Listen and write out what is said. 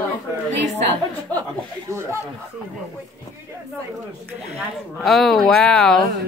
Lisa. Oh, wow.